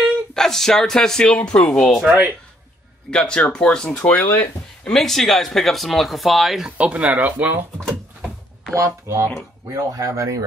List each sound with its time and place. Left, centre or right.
0.3 s speech: centre
2.0 s speech: right
3.1 s speech: centre
4.8 s speech: centre
6.8 s speech: centre
8.7 s speech: right